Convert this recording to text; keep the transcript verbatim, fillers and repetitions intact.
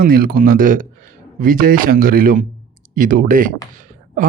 നിൽക്കുന്നത് വിജയശങ്കറിലും. ഇതോടെ.